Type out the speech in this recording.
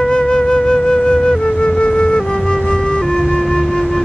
(no speech)